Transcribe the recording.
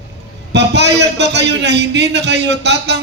Papayag ba kayo na hindi na kayo tatang